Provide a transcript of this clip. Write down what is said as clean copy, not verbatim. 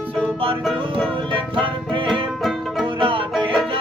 সুবার জুলেখার প্রেম কোরআনে।